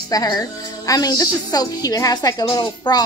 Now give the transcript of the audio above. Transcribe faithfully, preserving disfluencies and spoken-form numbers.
To her. I mean, this is so cute. It has like a little frog.